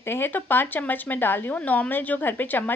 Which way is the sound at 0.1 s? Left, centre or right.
Left.